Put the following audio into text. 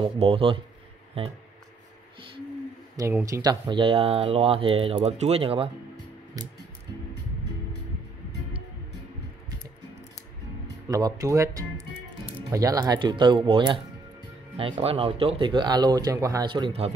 Một bộ thôi. Đấy. Dây nguồn 900 và dây loa thì đầu bắp chuối nha các bác. Đầu bắp chuối hết. Và giá là 2,4 triệu một bộ nha. Đấy, các bác nào chốt thì cứ alo cho em qua hai số điện thoại.